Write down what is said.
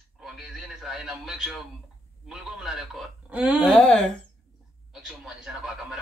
Ongezeni saa hii na make sure mlikuwa mna record. Eh. Make sure muonyeshana kwa kamera.